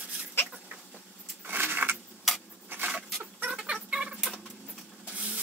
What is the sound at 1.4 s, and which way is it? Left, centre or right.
Keys jangling, right.